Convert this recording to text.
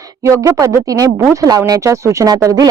योग्य पद्धतीने बूथ लावण्याच्या सूचना तर दिल्या.